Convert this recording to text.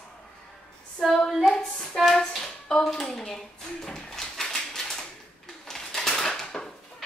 So let's start opening it.